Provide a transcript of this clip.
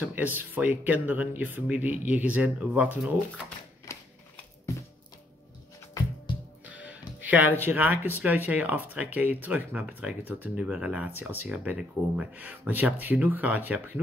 Is voor je kinderen, je familie, je gezin, wat dan ook. Gaat het je raken, sluit jij je af, trek jij je terug met betrekking tot een nieuwe relatie als je gaat binnenkomen. Want je hebt genoeg gehad, je hebt genoeg.